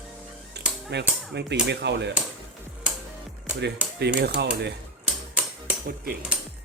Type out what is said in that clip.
แม่งตีไม่เข้าเลยอะ ดูดิตีไม่เข้าเลย โคตรเก่ง